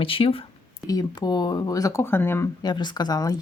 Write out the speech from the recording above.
Мечів. І по закоханим, я вже сказала.